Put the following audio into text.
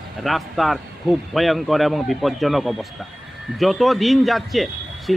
রাস্তার খুব ভয়ঙ্কর এবং বিপজ্জনক অবস্থা। যত দিন যাচ্ছে।